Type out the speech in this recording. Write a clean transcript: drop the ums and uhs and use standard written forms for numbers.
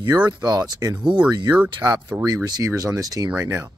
Your thoughts, and who are your top three receivers on this team right now?